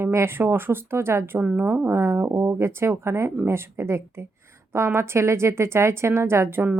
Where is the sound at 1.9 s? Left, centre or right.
Right.